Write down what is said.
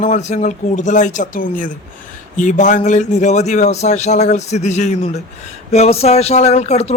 മത്സ്യങ്ങൾ കൂടുതലായി ചത്തുപൊങ്ങിയത്. ഈ ഭാഗങ്ങളിൽ നിരവധി വ്യവസായശാലകൾ സ്ഥിതി ചെയ്യുന്നുണ്ട്. വ്യവസായശാലകൾക്കടുത്തുള്ള